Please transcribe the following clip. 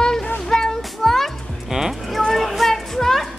Want the French fries? Huh? You want the French fries?